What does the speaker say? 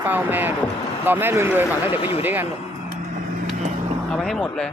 เฝ้าแม่ลูกรอแม่รวยๆก่อนแล้วเดี๋ยวไปอยู่ด้วยกันลูก เอาไปให้หมดเลย